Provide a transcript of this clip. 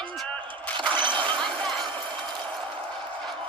I'm back.